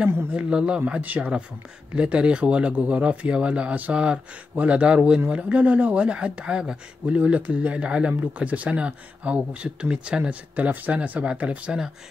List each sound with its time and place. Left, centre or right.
0.3 s speech: centre